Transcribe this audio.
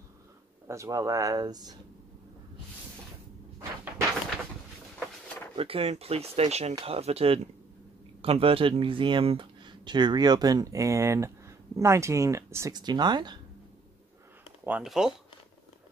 As well as Raccoon Police Station converted museum to reopen in 1969. Wonderful.